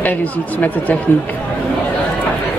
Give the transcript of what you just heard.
Er is iets met de techniek.